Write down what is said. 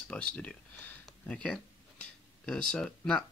Supposed to do. Okay, so now.